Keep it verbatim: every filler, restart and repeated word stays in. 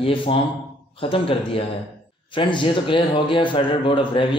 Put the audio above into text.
ये फॉर्म ख़त्म कर दिया है। फ्रेंड्स, ये तो क्लियर हो गया federal board of revenue.